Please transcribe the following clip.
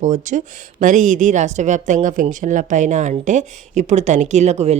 మరి ఇది రాష్ట్ర వ్యాప్తంగా పెన్షన్ల పైన అంటే ఇప్పుడు తనిఖీలకు.